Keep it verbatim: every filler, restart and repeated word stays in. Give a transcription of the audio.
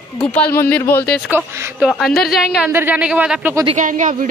गोपाल मंदिर बोलते हैं इसको। तो अंदर जाएंगे, अंदर जाने के बाद आप लोग को दिखाएंगे। आप।